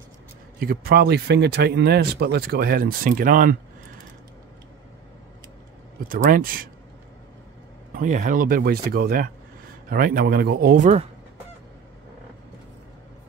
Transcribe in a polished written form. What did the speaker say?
You could probably finger tighten this, but let's go ahead and sink it on with the wrench. Oh yeah, had a little bit of ways to go there. All right, now we're going to go over.